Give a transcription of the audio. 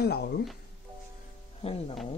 Hello. Hello.